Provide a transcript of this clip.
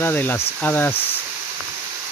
De las Hadas.